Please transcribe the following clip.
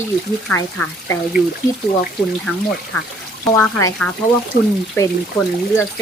อยู่ที่ใครค่ะ แต่อยู่ที่ตัวคุณทั้งหมดค่ะ เพราะว่าอะไรคะ เพราะว่าคุณเป็นคนเลือก